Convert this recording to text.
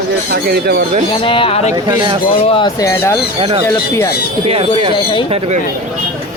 থাকে নিতে পারবেন। এখানে আরেক পিস বড় আছে অ্যাডাল্ট, এটা হলো পেয়ার। পেয়ার। করে দেখাই। হ্যাঁ, বের।